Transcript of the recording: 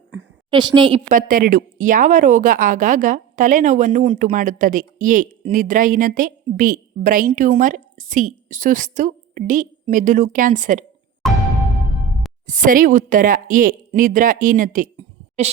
ಪ್ರಶ್ನೆ 22: ಯಾವ ರೋಗ ಆಗಾಗ ತಲೆನೋವನ್ನು ಉಂಟುಮಾಡುತ್ತದೆ? ಎ ನಿದ್ರಾಹೀನತೆ, B brain tumour, C ಸುಸ್ತು, ಡಿ ಮೆದುಳು ಕ್ಯಾನ್ಸರ್. ಸರಿ ಉತ್ತರ ಎ ನಿದ್ರಾಹೀನತೆ.